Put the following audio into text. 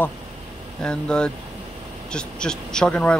And just chugging right